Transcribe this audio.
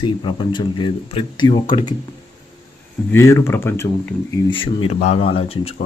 ఈ ప్రపంచం లేదు. ప్రతి ఒక్కరికి వేరు ప్రపంచం ఉంటుంది. ఈ విషయం మీరు బాగా ఆలోచించుకోవాలి.